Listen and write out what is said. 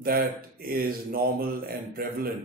that is normal and prevalent.